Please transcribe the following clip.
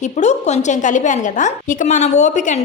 ఇప్పుడు కొంచెం కలిపాను కదా, ఇక మన ఓపిక అండి.